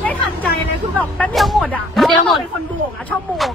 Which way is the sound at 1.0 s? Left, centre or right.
Centre.